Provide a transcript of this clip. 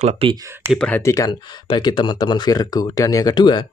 lebih diperhatikan bagi teman-teman Virgo. Dan yang kedua,